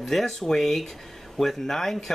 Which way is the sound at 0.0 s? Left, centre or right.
Centre.